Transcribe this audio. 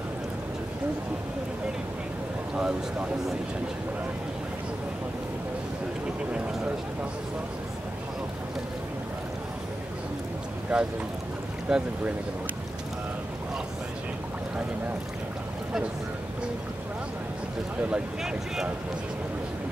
I was starting with attention. Guys in green are gonna win. How do you know? Because I just feel like the pink guys are.